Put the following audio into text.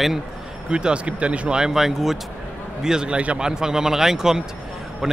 Weingüter. Es gibt ja nicht nur ein Weingut, wie es gleich am Anfang, wenn man reinkommt. Und